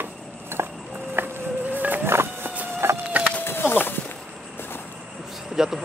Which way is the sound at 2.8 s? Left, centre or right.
Right.